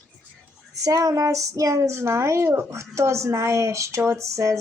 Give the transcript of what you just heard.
Це у нас, я не знаю, хто знає, що це.